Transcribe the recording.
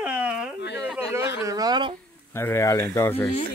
Es real, entonces.